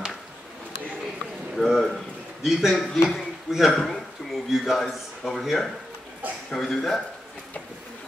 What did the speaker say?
Good. Do you think we have room to move you guys over here? Can we do that?